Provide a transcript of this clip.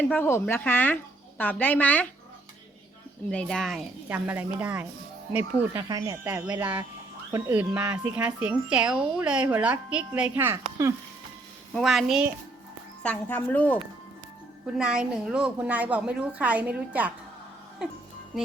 ผ้าห่มล่ะคะ ตอบได้ไหม ไม่ได้จำอะไรไม่ได้ ไม่พูดนะคะ เนี่ย แต่เวลาคนอื่นมาสิคะเสียงแจ๋วเลยหัวเราะกิ๊กเลยค่ะ เมื่อวานนี้ สั่งทำรูป คุณนายหนึ่งรูป คุณนายบอกไม่รู้ใครไม่รู้จัก